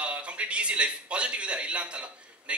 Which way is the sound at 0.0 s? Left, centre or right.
Right.